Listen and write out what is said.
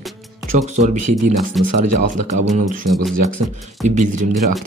Çok zor bir şey değil aslında. Sadece alttaki abone ol tuşuna basacaksın ve bildirimleri aktif.